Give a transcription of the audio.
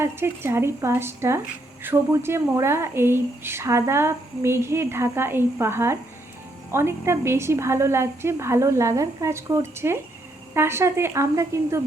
লাগছে চারিপাশটা সবুজে মোড়া, এই সাদা মেঘে ঢাকা এই পাহাড় অনেকটা বেশি ভালো লাগছে, ভালো লাগার কাজ করছে। তার সাথে আমরা কিন্তু।